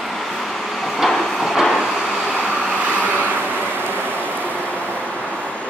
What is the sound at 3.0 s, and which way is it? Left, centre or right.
Vehicle, right.